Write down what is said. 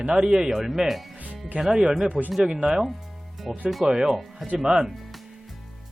개나리의 열매, 개나리 열매 보신 적 있나요? 없을 거예요. 하지만